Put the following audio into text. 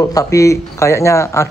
Tapi kayaknya.